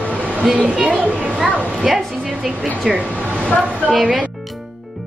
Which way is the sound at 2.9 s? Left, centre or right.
Right.